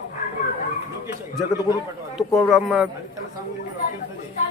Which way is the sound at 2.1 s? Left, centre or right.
Centre.